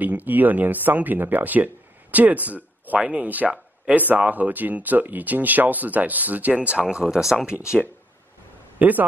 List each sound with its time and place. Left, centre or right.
0.0 s speech: right; by 7.5 s centre
8.7 s speech: right